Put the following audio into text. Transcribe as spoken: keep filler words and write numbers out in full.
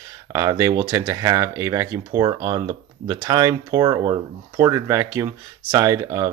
Uh, they will tend to have a vacuum port on the, the timed port or ported vacuum side of.